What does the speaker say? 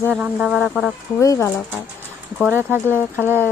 রান্না বাড়া করা খুবই ভালো পায়। ঘরে থাকলে খালি।